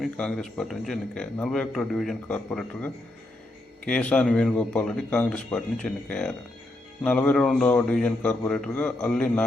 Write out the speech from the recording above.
Congress party నుంచి ఎన్నికయ్యారు. 41వ division కార్పొరేటర్గా కేసాని వేణుగోపాల్ రెడ్డి కాంగ్రెస్ పార్టీ నుంచి ఎన్నికయ్యారు. 42వ డివిజన్ కార్పొరేటర్గా అల్లి.